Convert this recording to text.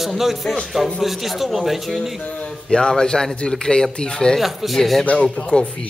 Is nog nooit voorgekomen, dus het is toch wel een beetje uniek. Ja, wij zijn natuurlijk creatief, hè? Ja, precies. Hier hebben Open Koffie.